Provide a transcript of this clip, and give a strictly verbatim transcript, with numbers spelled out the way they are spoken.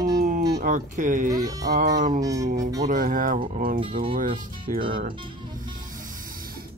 Okay, um, what do I have on the list here?